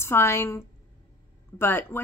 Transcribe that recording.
Fine, but when